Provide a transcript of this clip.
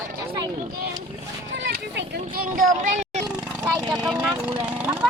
จะใส่กางเกงถ้าเราจะใส่กางเกงเดิมเล่นใส่จากตรงนั้น รู้แล้ว แล้วก็